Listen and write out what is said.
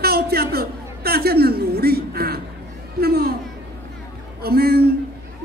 大家的努力啊，那么我们。